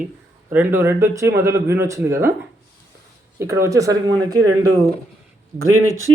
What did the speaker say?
రెండు రెడ్ వచ్చి మధ్యలో గ్రీన్ వచ్చింది కదా. ఇక్కడ వచ్చేసరికి మనకి రెండు గ్రీన్ ఇచ్చి.